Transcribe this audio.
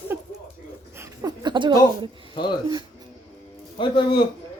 가져가라 그래. 잘해. 하이파이브.